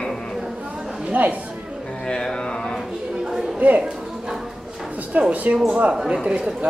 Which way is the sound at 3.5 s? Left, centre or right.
Right.